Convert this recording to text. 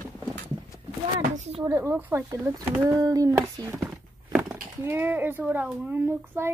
Yeah, this is what it looks like. It looks really messy. Here is what our room looks like.